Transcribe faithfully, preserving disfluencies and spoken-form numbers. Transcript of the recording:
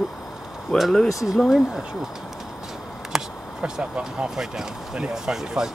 Where Lewis is lying? Yeah, sure. Just press that button halfway down, then yeah, it'll focus.